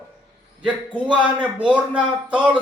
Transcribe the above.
જે કુવા અને બોરના તળ.